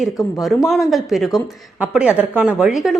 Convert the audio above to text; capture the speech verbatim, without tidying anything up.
இருக்கும் வருமானங்கள் பெருகும். அப்படி அதற்கான வழிகளும்.